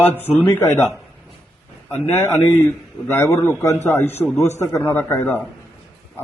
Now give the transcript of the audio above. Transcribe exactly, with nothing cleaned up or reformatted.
जुलमी कायदा, अन्याय आणि ड्रायव्हर लोकांचं आयुष्य उद्ध्वस्त करणारा कायदा.